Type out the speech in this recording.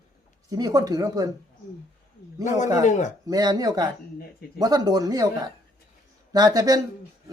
สิมีคนถือน้ำเพิ่น มีโอกาส รางวัลที่หนึ่งอะ แม่นมีโอกาสบ่ทันโดนมีโอกาส น่าจะเป็น